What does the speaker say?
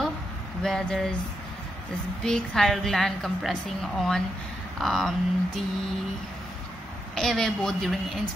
where there is this big thyroid gland compressing on the airway both during